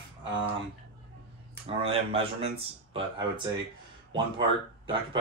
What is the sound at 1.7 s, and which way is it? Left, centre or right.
Speech, centre.